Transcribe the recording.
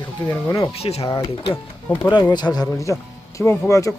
걱정되는 거는 없이 잘 되어 있고요. 범퍼랑 이거 잘 어울리죠. 기본포가 조금.